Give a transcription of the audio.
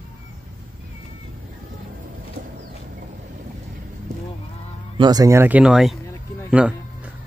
No, señal aquí no hay. No.